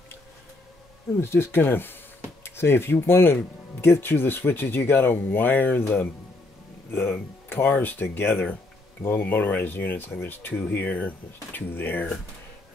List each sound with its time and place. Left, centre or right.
1.2 s speech: left
6.9 s speech: left